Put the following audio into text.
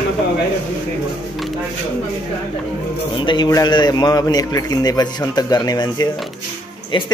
हुन त यी बुढाले ममा पनि एक प्लेट किनिदिएपछि सन्तोक गर्ने मान्छे हो। यस्तै।